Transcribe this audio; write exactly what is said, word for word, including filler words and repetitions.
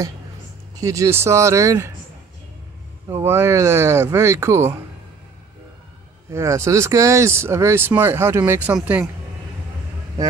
He just soldered the wire there. Very cool. Yeah, so this guy's a very smart how to make something.